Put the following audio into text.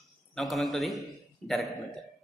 Now coming to the direct method.